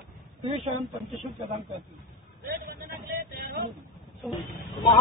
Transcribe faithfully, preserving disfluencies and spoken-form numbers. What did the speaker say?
तेषां पंचशील प्रदान करतील.